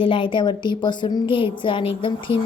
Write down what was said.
आहे त्यावरती हे पसरून घ्यायचं आणि एकदम थिन.